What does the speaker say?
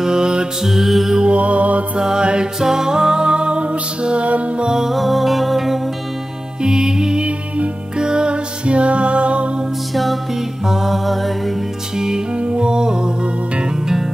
可知我在找什么？一个小小的爱情窝。